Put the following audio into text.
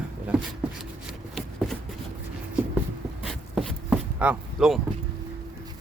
เดี๋ยวนะ อ้าวลง